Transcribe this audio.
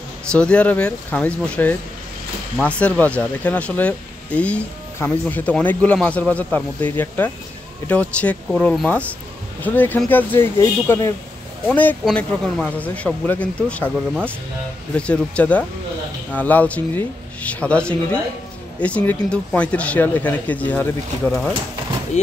Saudi আরবের খামিস মুশাইত মাছের বাজার। এখানে আসলে এই খামিজ মশাইতে অনেকগুলো মাছের বাজার, তার মধ্যে এটি একটা। এটা হচ্ছে কোরল মাছ। আসলে এখানকার যে এই দোকানের অনেক অনেক রকমের মাছ আছে, সবগুলো কিন্তু সাগরের মাছ। এটা হচ্ছে রূপচাঁদা, লাল চিংড়ি, সাদা চিংড়ি। এই চিংড়ি কিন্তু 35 রিয়াল এখানে কেজি হারে বিক্রি করা হয়।